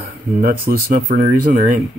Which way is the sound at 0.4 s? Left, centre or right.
Right.